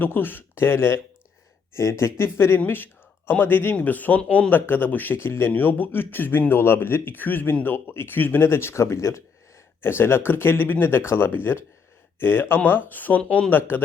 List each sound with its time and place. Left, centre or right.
0.0 s speech: left
2.6 s a man's voice: left
9.8 s a man's voice: left